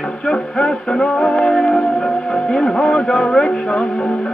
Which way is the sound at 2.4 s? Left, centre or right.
Centre.